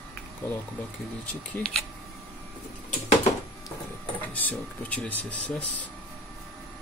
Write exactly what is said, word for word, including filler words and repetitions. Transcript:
Coloco o baquelite aqui. Coloco o pincel aqui para tirar esse excesso.